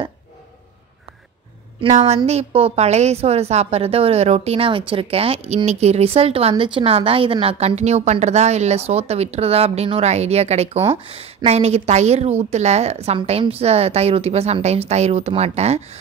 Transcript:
நான் வந்து இப்போது பழைய சோறு சாப்பிட்றத ஒரு ரொட்டீனாக வச்சுருக்கேன். இன்றைக்கி ரிசல்ட் வந்துச்சுன்னா தான் இதை நான் கண்டினியூ பண்ணுறதா இல்லை சோத்தை விட்டுறதா அப்படின்னு ஒரு ஐடியா கிடைக்கும். நான் இன்றைக்கி தயிர் ஊற்றலை. சம்டைம்ஸ் தயிர் ஊற்றிப்பேன், சம்டைம்ஸ் தயிர் ஊற்ற மாட்டேன்.